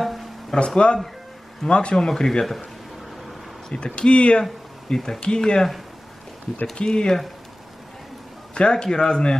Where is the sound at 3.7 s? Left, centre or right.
Left.